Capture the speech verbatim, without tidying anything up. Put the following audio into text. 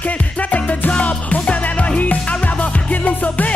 Can not take the job or stand that heat. I'd rather get loose a bit.